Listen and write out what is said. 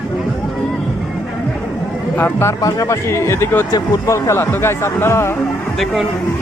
আর তার পাশাপাশি এদিকে হচ্ছে ফুটবল খেলা। তো গাইস আপনারা দেখুন।